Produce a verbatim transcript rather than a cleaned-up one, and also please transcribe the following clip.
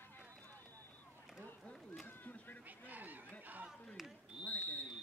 Oh, oh, number twenty straight up the middle. Met by three, Renegade.